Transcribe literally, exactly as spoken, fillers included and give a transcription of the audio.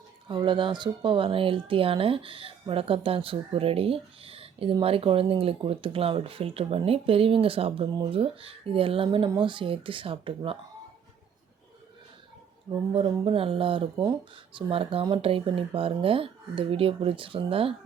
அவ்வளோதான், சூப்பரான ஹெல்த்தியான முடக்கத்தான் சூப்பு ரெடி. இது மாதிரி குழந்தைங்களுக்கு கொடுத்துக்கலாம். அப்படி ஃபில்ட்ரு பண்ணி பெரியவங்க சாப்பிடும்போது இது எல்லாமே நம்ம சேர்த்து சாப்பிட்டுக்கலாம். ரொம்ப ரொம்ப நல்லாயிருக்கும். ஸோ மறக்காமல் ட்ரை பண்ணி பாருங்கள். இந்த வீடியோ பிடிச்சிருந்தா.